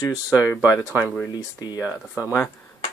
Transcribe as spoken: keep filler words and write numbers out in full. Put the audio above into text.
Do so by the time we release the, uh, the firmware.